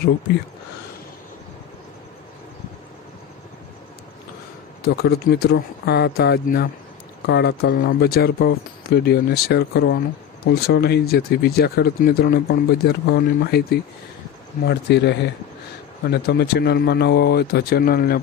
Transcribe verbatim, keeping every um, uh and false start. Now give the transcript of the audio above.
રૂપિયા. તો ખેડૂત મિત્રો, આ હતા આજના કાળા તલના બજાર ભાવ. વિડીયોને શેર કરવાનું ભૂલશો નહીં, જેથી બીજા ખેડૂત મિત્રોને પણ બજાર ભાવની માહિતી મળતી રહે. અને તમે ચેનલમાં નવા હોય તો ચેનલને